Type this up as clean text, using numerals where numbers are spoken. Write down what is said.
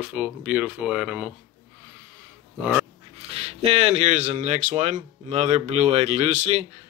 Beautiful, beautiful animal. All right. And here's the next one, another blue-eyed Leuce.